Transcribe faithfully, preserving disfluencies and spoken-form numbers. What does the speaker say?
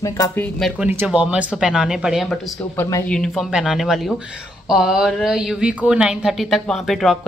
में काफ़ी मेरे को नीचे वार्मर्स तो पहनाने पड़े हैं, बट उसके ऊपर मैं यूनिफॉर्म पहनाने वाली हूँ। और यूवी को नाइन थर्टी तक वहाँ पे ड्रॉप।